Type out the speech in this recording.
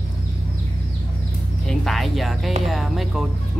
Hiện tại giờ cái mấy cô.